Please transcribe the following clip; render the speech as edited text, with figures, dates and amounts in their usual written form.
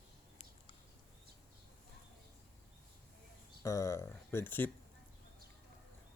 เป็นคลิป